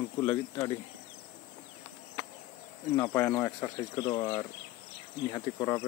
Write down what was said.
ᱩᱱᱠᱩ ᱞᱟᱹᱜᱤᱫ ᱛᱮ ᱟᱹᱰᱤ ᱱᱟᱯᱟᱭᱟ ᱱᱚᱣᱟ ᱮᱠᱥᱟᱨᱥᱟᱭᱤᱡᱽ ᱠᱚᱫᱚ, ᱟᱨ ᱱᱤᱦᱟᱹᱛᱤ ᱠᱚᱨᱟᱣ ᱯᱮ᱾